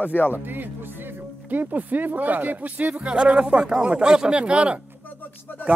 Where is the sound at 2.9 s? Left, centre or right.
Right.